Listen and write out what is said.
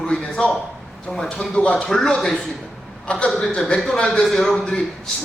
인해서 정말 전도가 절로 될 수 있는, 아까도 그랬잖아요. 맥도날드에서 여러분들이.